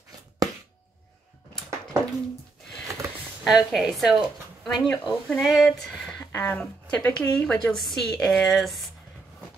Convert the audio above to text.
Okay, so when you open it, typically what you'll see is